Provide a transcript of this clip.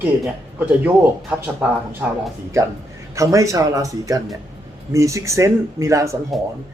เกตเนี่ยก็จะโยกทับชะตาของชาวราศีกันย์ทำให้ชาวราศีกันย์เนี่ย มี sixth sense มีลางสังหรณ์